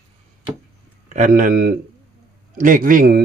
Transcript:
อันนั้นเลขวิ่ง